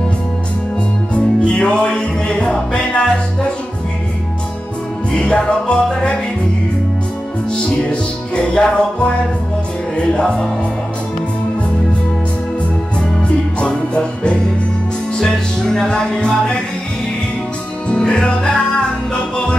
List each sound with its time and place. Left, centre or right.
1.1 s music: left
5.1 s music: centre
7.5 s music: left
13.2 s music: left
17.8 s music: centre